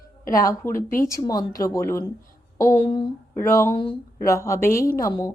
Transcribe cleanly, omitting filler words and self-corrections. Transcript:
রাহুর বীজ মন্ত্র বলুন, ওম রং রহবেই নম।